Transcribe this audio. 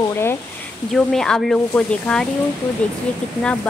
है जो मैं आप लोगों को दिखा रही हूँ। तो देखिए कितना।